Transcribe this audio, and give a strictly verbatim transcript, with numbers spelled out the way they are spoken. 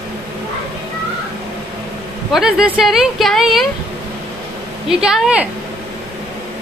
What is this, Cherry? क्या है ये? ये क्या है?